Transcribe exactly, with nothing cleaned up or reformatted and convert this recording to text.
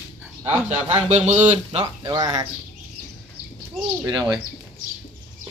เอาสาพังเบิ่งมืออื่นเนาะแต่ว่าหัก พี่น้องเอ้ย